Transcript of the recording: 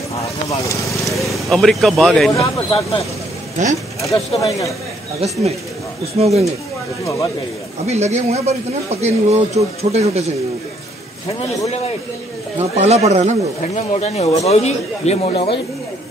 अमरीक का बाग है इनका। हैं? अगस्त के महीने में। अगस्त में उसमें उगेंगे। उसमें होगा। अभी लगे हुए हैं पर इतने पके नहीं हुए, छोटे छोटे से हैं। ठंड में नहीं बोलेगा। हाँ, पाला पड़ रहा है ना वो। ठंड में मोटा नहीं होगा बाबू जी, ये मोटा होगा।